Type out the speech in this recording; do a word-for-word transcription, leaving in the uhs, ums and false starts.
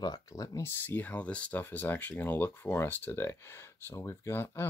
Let me see how this stuff is actually gonna look for us today. So we've got, oh,